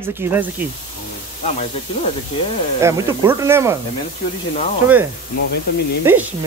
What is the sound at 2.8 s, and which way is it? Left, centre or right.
Speech, centre.